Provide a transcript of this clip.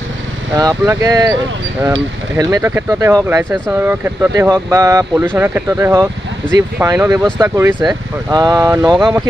আপোনালোকে হেলমেটৰ ক্ষেত্ৰতে হওক, লাইচেঞ্চৰ ক্ষেত্ৰতে হওক বা পলিউশ্যনৰ ক্ষেত্ৰতে হওক, যি ফাইনৰ ব্যৱস্থা কৰিছে, নগাঁওবাসী।